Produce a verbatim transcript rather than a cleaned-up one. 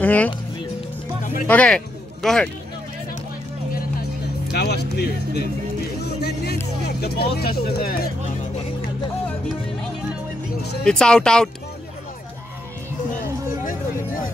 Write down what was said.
Mm-hmm. Okay, go ahead. That was clear. The, the ball touched the net. It's out, out.